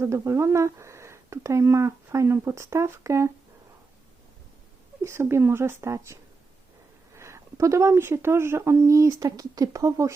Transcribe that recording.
Zadowolona. Tutaj ma fajną podstawkę i sobie może stać. Podoba mi się to, że on nie jest taki typowo.